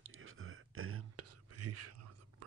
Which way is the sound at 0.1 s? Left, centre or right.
Right.